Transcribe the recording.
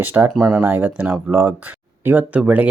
Start ಮಾಡೋಣ ಇವತ್ತಿನ vlog. ಇವತ್ತು ಬೆಳಗ್ಗೆ.